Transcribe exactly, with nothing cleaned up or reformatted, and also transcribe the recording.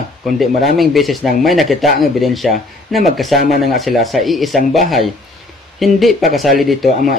Kundi maraming beses nang may nakita ang ebidensya na magkasama na nga sila sa iisang bahay. Hindi pa kasali dito ang mga